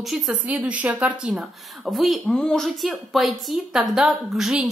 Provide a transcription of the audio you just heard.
Получиться следующая картина. Вы можете пойти тогда к женщине.